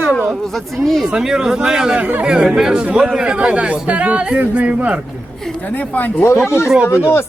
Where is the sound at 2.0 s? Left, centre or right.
Right.